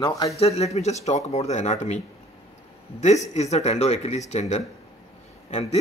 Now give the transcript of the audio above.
Now let me just talk about the anatomy. This is the tendoachilles tendon, and